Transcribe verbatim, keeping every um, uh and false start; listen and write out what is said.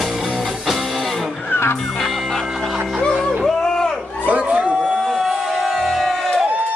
Thank you very much.